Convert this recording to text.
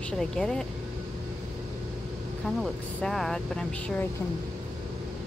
Should I get it? Kind of looks sad, but I'm sure I can.